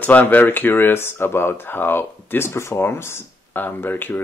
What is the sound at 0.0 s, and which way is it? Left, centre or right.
Speech, left.